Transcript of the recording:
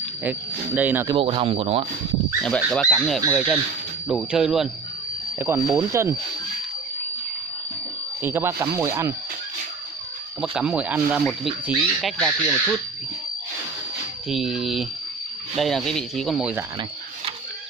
Đấy, đây là cái bộ thòng của nó. Như vậy các bác cắm này 10 chân đủ chơi luôn. Thế còn 4 chân thì các bác cắm mồi ăn. Các bác cắm mồi ăn ra một vị trí cách ra kia một chút. Thì đây là cái vị trí con mồi giả này.